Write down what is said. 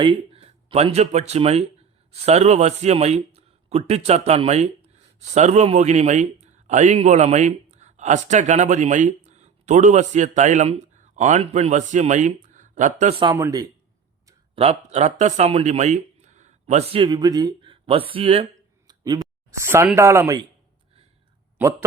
பஞ்சபட்சிமை, சர்வ வசியமை, குட்டிச்சாத்தான்மை, சர்வமோகினிமை, ஐங்கோலமை, அஷ்ட கணபதிமை, தொடுவசிய தைலம், ஆண் பெண் வசியமை, இரத்த சாமுண்டி மை, வசிய விபூதி, வசிய சண்டாளமை. மொத்தம்.